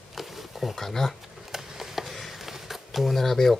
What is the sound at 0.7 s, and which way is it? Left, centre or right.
Speech, centre.